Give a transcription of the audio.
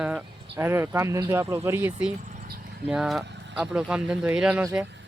હારે કામ ધંધો આપણો કરીએ છીએ ને આપણો કામ ધંધો હીરાનો છે.